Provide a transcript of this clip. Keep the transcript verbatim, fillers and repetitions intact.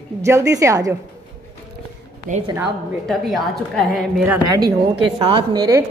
जल्दी से आ जाओ। नहीं जनाब, बेटा भी आ चुका है मेरा रेडी हो के साथ मेरे।